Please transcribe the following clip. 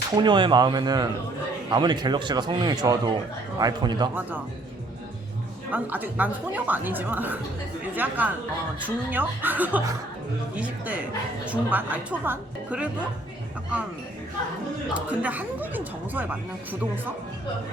소녀의 마음에는 아무리 갤럭시가 성능이 좋아도 아이폰이다? 맞아. 난 아직 난 소녀가 아니지만 이제 약간 중녀? 20대 중반? 아니 초반? 그래도 약간 근데 한국인 정서에 맞는 구동성?